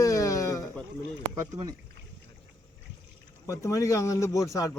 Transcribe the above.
10 மணி. 10 மணிக்கு அங்கேருந்து boat start.